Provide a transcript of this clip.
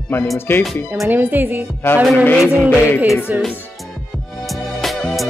My name is Casey. And my name is Daisy. Have an amazing day, Pacers.